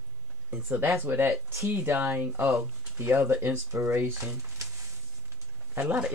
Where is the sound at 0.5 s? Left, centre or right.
Right.